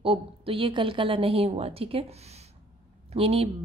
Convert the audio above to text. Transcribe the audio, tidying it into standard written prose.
उब, तो ये कलकला नहीं हुआ, ठीक है। यानी।